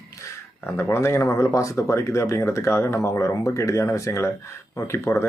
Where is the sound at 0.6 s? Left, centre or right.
Left.